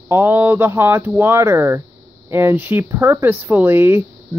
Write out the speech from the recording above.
All the hot water. And she purposefully